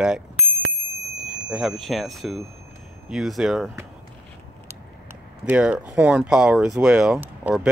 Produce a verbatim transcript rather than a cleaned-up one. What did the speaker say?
Back. They have a chance to use their their horn power as well, or